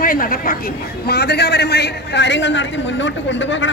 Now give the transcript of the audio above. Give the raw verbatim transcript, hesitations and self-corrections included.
നടപ്പാക്കി മാതൃകാപരമായി കാര്യങ്ങൾ നടത്തി മുന്നോട്ട് കൊണ്ടുപോകണം.